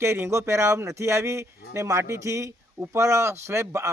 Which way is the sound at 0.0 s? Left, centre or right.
Right.